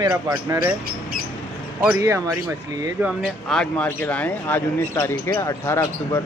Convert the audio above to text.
मेरा पार्टनर है और ये हमारी मछली है जो हमने आज मार के लाए हैं। आज 19 तारीख है, 18 अक्टूबर।